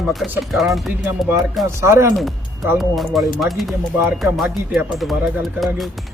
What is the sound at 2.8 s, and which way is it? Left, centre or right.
Speech, centre.